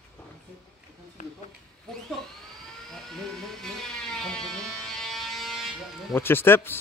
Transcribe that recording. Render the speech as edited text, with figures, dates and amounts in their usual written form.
Watch your steps.